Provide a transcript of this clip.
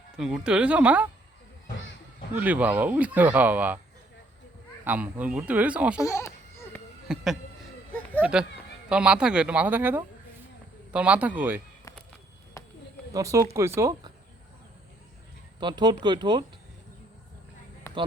তুমি ঘুরতে পেরেছো মা? উলি বাবা, উলি বাবা, আম্মু তুমি ঘুরতে পেরেছো আমার সঙ্গে? এটা তোমার মাথা কই? একটু মাথা দেখা দাও। তোমার মাথা কই? তোমার চোখ কই? চোখ? তোমার ঠোঁট কই? ঠোঁট? তোমার।